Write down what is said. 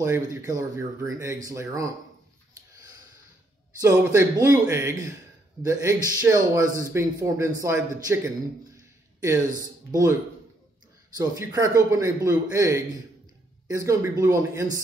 Play with your color of your green eggs later on. So with a blue egg, the egg shell as is being formed inside the chicken is blue. So if you crack open a blue egg, it's going to be blue on the inside.